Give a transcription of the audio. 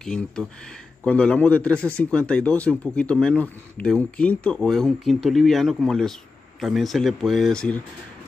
Quinto. Cuando hablamos de 1352 es un poquito menos de un quinto o es un quinto liviano, como también se le puede decir.